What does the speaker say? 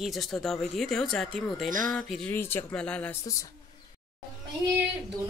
के जस्तो दबाई दियो त्यो जाति पनि हुँदैन, फेरि रिजेक्टमा लाला जस्तो छ। धुनु।